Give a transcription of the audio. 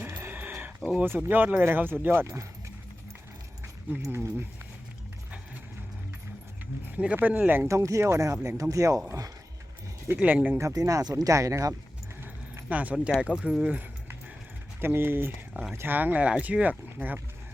โอ้สุดยอดเลยนะครับ สุดยอด อื้อหือ นี่ก็เป็นแหล่งท่องเที่ยวนะครับ แหล่งท่องเที่ยว อีกแหล่งหนึ่งครับที่น่าสนใจนะครับ น่าสนใจก็คือ จะมีช้างหลาย ๆ เชือกนะครับ